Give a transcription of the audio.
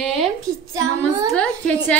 Pizzamı Mımızlı keçə.